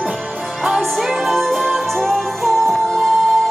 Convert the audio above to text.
I see the waterfall.